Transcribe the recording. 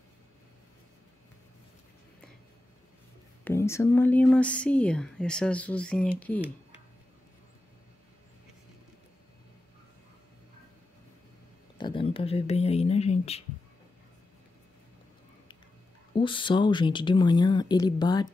Pensa numa linha macia, essa azulzinha aqui. Tá dando pra ver bem aí, né, gente? O sol, gente, de manhã, ele bate.